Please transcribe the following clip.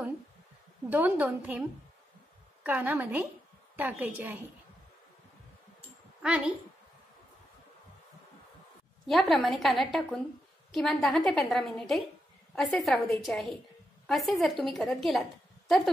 दोन दोन थेंब कानामध्ये टाकायचे आहे आणि याप्रमाणे कानात टाकून किमान 10 ते 15 मिनिटे असेच राहू द्यायचे आहे. असे जर तुम्ही करत गेलात तर.